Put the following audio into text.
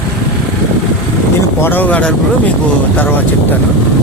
దీని పొడవు వెడల్పులు మీకు తర్వాత చెప్తాను.